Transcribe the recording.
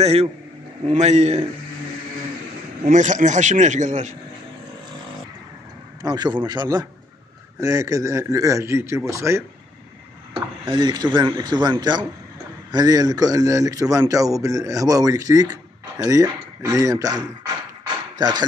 باهي وما يحشمناش قال الراجل. ها شوفوا ما شاء الله، هذا ال EHG turbo صغير، هذه ال électrovanne نتاعو، هذه ال électrovanne نتاعو بالهواء و électrique، هذه اللي هي نتاع.